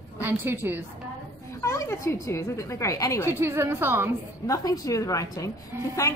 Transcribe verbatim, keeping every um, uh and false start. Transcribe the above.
And tutus. I like the tutus. I think they're great. Anyway. Tutus and the songs. Nothing to do with writing. So thank